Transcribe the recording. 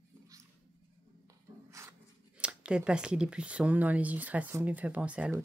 Peut-être parce qu'il est plus sombre dans les illustrations qui me fait penser à l'autre.